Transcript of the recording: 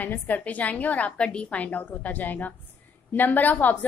Minus करते जाएंगे और आपका D find out होता जाएगा। Number of